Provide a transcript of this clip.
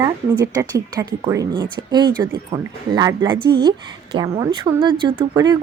নিজেরটা ঠিকঠাকই করে নিয়েছে। এই যে দেখুন লাডলাজি কেমন সুন্দর জুতো পরে।